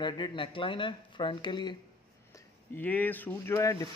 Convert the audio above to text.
Embroidered neckline है front के लिए। ये सूट जो है।